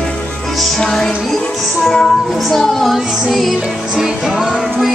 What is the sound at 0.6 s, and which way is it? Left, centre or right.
Music, centre.